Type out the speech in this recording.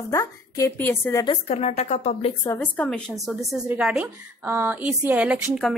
The KPSC, that is Karnataka Public Service Commission. So this is regarding ECI, Election Commission.